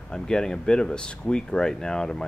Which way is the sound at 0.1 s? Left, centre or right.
Centre.